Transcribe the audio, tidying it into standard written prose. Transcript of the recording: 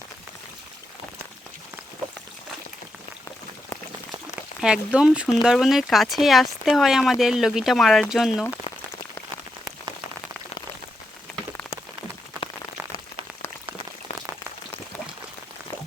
একদম সুন্দরবনের কাছেই আসতে হয় আমাদের লগিটা মারার জন্য।